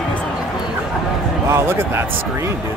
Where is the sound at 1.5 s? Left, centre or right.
Right.